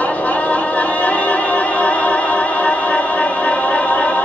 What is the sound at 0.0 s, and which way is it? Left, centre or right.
Music, left.